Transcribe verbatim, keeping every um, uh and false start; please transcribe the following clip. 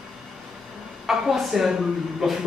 À quoi sert l'OFNAC?